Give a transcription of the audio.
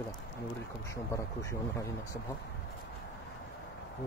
نوريكم ال chambre à coucher وين راني ناصبها.